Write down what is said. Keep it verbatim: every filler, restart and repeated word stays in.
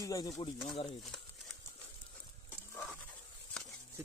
ଯାଇଥିବ କୋଉଠିକି ଅଙ୍ଗାର ହେଇଯାଇଥିବ।